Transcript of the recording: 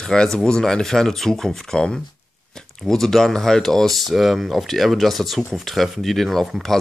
Reise, wo sie in eine ferne Zukunft kommen, wo sie dann halt auf die Avengers der Zukunft treffen, die denen dann auf ein paar